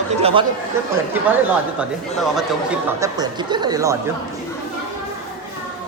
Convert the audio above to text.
จริงๆว่าได้เปิดคลิปว่าได้รอดอยู่ตอนนี้ไม่ต้องเอามาจมคลิปหรอกแต่เปิดคลิปยังได้รอดอยู่